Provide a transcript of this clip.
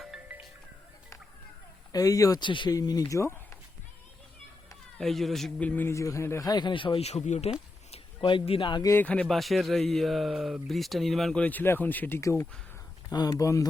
এই যে হচ্ছে সেই মিনি জো, এই যে রসিকবিল মিনি জো এখানে দেখা, এখানে সবাই ছবি ওঠে। কয়েকদিন আগে এখানে বাঁশের এই ব্রিজটা নির্মাণ করেছিল, এখন সেটিকেও বন্ধ।